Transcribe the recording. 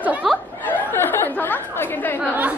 졌어? 괜찮아? 아, 괜찮아.